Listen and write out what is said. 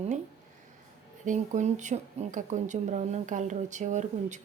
అది ఇంకా కొంచెం బ్రౌన్ కలర్ వచ్చే వరకు ఉంచుకోవాలి.